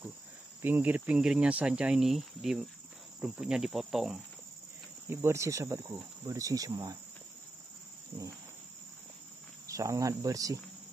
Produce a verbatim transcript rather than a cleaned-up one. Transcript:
Pinggir-pinggirnya saja ini di rumputnya dipotong. Ini bersih sahabatku, bersih semua. Ini sangat bersih.